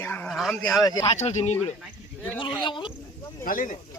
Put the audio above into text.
આમથી આવે છે, પાછળથી નીકળ્યો.